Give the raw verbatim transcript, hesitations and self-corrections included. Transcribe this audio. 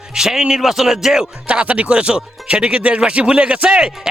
সেই নির্বাচনে যেও তাড়াতাড়ি করেছো, সেটা কি দেশবাসী ভুলে গেছে?